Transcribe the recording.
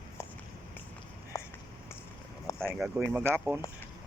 Wala naman tayong gagawin maghapon.